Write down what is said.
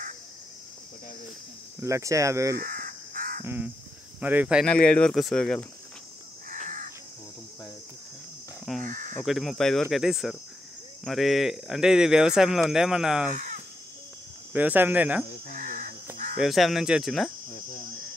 1,50,000. మరి ఫైనల్గా ఏడు వరకు వస్తుంది కదా? 1.35 వరకు అయితే ఇస్తారు. మరి అంటే ఇది వ్యవసాయంలో ఉందా? మన వ్యవసాయందేనా? వ్యవసాయం నుంచి వచ్చిందా?